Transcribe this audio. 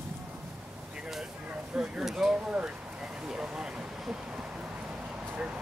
You gonna throw yours over, or you want me to throw mine over?